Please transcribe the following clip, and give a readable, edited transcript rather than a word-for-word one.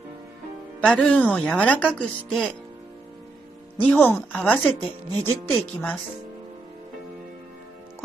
バルーンを柔らかくして2本合わせてねじっていきます。こ